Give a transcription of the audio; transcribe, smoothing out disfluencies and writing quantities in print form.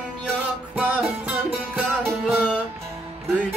Yok bahtın kara. Böyle.